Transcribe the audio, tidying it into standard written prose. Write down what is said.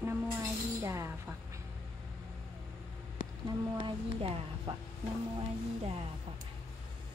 Nam mô A Di Đà Phật. Nam mô A Di Đà Phật. Nam mô A Di Đà Phật.